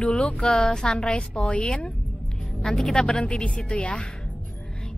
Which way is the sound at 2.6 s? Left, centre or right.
Centre.